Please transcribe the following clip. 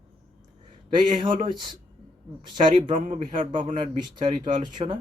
তো এই হলো চারি ব্রহ্মবিহার ভাবনার বিস্তারিত আলোচনা।